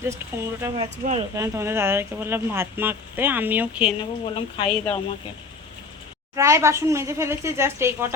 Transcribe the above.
Just কুমড়োটা ভাজবো। আর ওখানে তোমাদের দাদাকে বললাম ভাত মাখতে, আমিও খেয়ে নেবো, বললাম খাইয়ে দাও আমাকে। প্রায় বাসন মেজে ফেলেছি, জাস্ট এই কটা।